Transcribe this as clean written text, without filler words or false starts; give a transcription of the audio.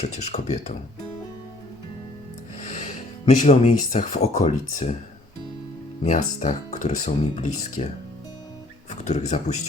Przecież kobietą. Myślę o miejscach w okolicy, miastach, które są mi bliskie, w których zapuściłem.